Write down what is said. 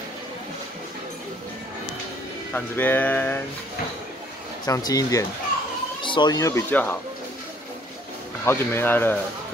看这边，这样近一点，收音会比较好。好久没来了。